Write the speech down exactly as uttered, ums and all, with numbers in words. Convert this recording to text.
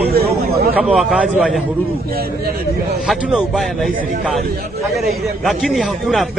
Kama wakazi wa Nyahururu hatuna ubaya na hii serikali, lakini hakuna.